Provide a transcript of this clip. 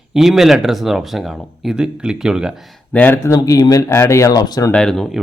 Email address എന്നൊരു option കാണും. ഇത് ക്ലിക്ക് കൊടുക്കുക. നേരത്തെ നമുക്ക് ഇമെയിൽ ആഡ് ചെയ്യാനുള്ള ഓപ്ഷൻ ഉണ്ടായിരുന്നു.